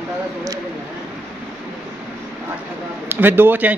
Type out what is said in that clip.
फिर दो चेंज।